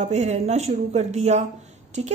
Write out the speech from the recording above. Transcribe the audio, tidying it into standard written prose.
पे रहना शुरू कर दिया, ठीक है।